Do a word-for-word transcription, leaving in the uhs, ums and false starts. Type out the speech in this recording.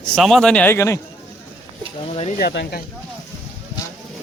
समाधानी आहे का नाही? समाधानी जाता काय.